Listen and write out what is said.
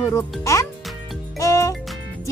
Huruf M, E, J.